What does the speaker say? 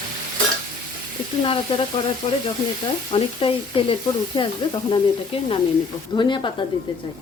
একটু নাড়াচাড়া করার পরে যখন এটা অনেকটাই তেলের পর উঠে আসবে তখন আমি এটাকে নামিয়ে নেব। ধনিয়া পাতা দিতে চাই।